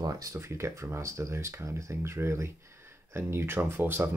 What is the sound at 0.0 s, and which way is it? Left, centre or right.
Speech, right.